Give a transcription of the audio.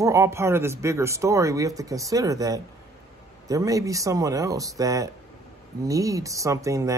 We're all part of this bigger story. We have to consider that there may be someone else that needs something.